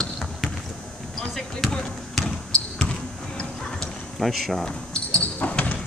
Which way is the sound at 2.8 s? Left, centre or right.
Centre.